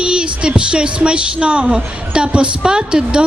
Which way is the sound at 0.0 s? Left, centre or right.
Right.